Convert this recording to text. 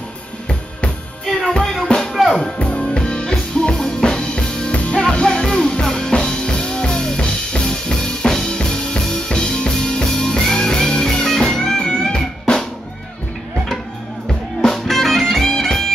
Any way the wind blow, it's cool with me. Can I play the blues, Dominic?